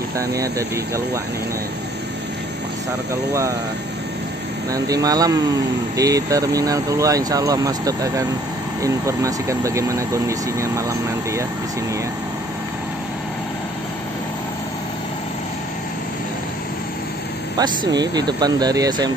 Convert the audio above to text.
Kita ini ada di Kalua nih, Pasar Kalua. Nanti malam di Terminal Kalua, insya Allah Mas Dok akan informasikan bagaimana kondisinya malam nanti ya di sini ya. Pas nih di depan dari SMP.